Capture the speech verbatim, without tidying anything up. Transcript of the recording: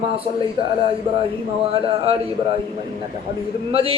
صليت على إبراهيم وعلى آل إبراهيم إنك حميد مجيد.